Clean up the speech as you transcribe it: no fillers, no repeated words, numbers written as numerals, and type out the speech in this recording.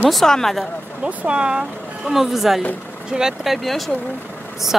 Bonsoir madame. Bonsoir. Comment vous allez? Je vais très bien chez vous. Ça.